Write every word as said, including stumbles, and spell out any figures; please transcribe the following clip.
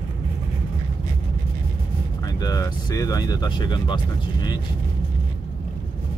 Ainda cedo, ainda tá chegando bastante gente.